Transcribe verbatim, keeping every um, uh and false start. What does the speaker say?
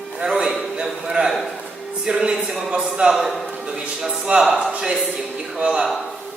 Герої не вмирають. Зірницями постали, довічна слава, честь їм і хвала.